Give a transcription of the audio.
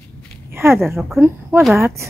في هذا الركن وضعت.